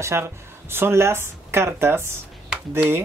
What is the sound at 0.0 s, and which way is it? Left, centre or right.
Speech, right.